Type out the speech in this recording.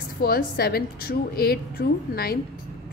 False, seventh true, eighth true, ninth.